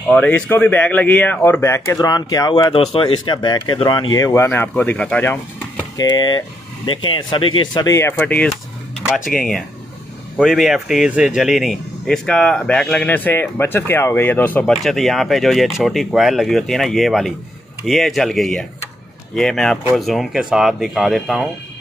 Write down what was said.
और इसको भी बैग लगी है। और बैग के दौरान क्या हुआ है दोस्तों, इसका बैग के दौरान ये हुआ, मैं आपको दिखाता जाऊँ कि देखें सभी की सभी FTs बच गई हैं, कोई भी FTs जली नहीं। इसका बैग लगने से बचत क्या हो गई है दोस्तों, बचत यहाँ पे जो ये छोटी कॉइल लगी होती है ना, ये वाली, ये जल गई है। ये मैं आपको जूम के साथ दिखा देता हूँ।